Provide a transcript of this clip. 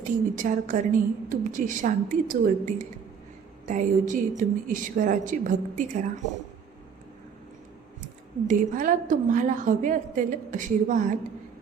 विचार करणे तुमची शांती चोरतील. त्याऐवजी तुम्ही ईश्वराची भक्ती करा. देवाला तुम्हाला हवे असलेले आशीर्वाद.